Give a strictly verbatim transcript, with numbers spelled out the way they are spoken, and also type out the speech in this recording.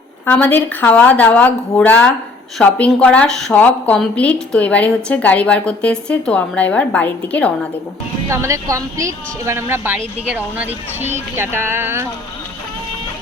আমাদের খাওয়া দাওয়া, ঘোরা, শপিং করা সব কমপ্লিট। তো এবারে হচ্ছে গাড়ি বার করতে এসছে, তো আমরা এবার বাড়ির দিকে রওনা দেবো। তো আমাদের কমপ্লিট, এবার আমরা বাড়ির দিকে রওনা দিচ্ছি। টাটা।